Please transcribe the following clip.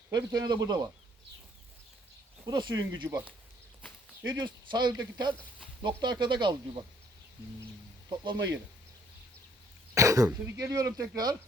Ve bir tane de burada var. Bu da suyun gücü bak. Ne diyor? Sahildeki tel nokta arkada kaldı diyor bak. Toplanma yeri. Şimdi geliyorum tekrar.